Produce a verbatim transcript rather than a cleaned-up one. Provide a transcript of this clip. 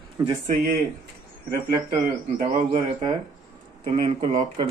जिससे ये रिफ्लेक्टर दबा हुआ रहता है। तो मैं इनको लॉक कर।